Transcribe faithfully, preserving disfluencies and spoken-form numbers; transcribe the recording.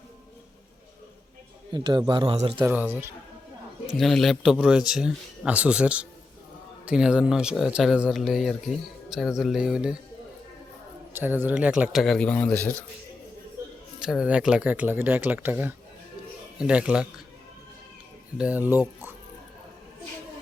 এটা বারো হাজার, তেরো হাজার। এখানে ল্যাপটপ রয়েছে আসুসের, তিন হাজার নয়শো, চার হাজার লেই আর কি। চার হাজার লেই হইলে, চার হাজার হইলে এক লাখ টাকা আর কি বাংলাদেশের। চার হাজার, এক লাখ, এক লাখ, এটা এক লাখ টাকা, এটা এক লাখ। এটা লোক।